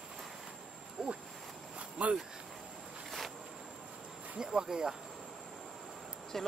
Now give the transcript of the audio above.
អូយមើលញាក់របស់គេអា។